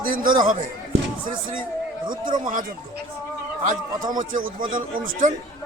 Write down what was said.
দিন ধরে হবে শ্রী শ্রী রুদ্র মহাযজ্ঞ। আজ প্রথম হচ্ছে উদ্বোধন অনুষ্ঠান।